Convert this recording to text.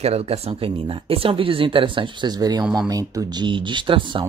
Que era Educação Canina. Esse é um videozinho interessante para vocês verem um momento de distração.